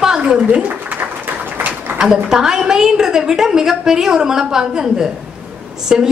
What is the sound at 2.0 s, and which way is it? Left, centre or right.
Speech, centre.